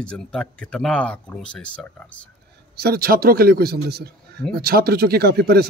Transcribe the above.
जनता कितना आक्रोश है इस सरकार से। सर, छात्रों के लिए कोई संदेश सर? छात्र चूंकि काफ़ी परेशान।